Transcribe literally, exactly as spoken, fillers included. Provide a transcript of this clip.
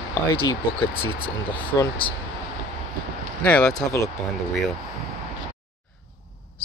I D bucket seats in the front. Now let's have a look behind the wheel.